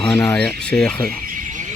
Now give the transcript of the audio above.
മഹാനായ ഷേഖ്.